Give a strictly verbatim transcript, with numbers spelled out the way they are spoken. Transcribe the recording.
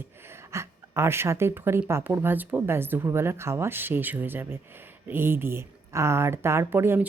আর সাথে একটুখানি পাঁপড় ভাজবো, ব্যাস দুপুরবেলা খাওয়া শেষ হয়ে যাবে এই দিয়ে। আর তারপরে আমি।